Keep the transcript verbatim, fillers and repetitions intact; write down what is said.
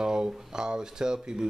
I always tell people.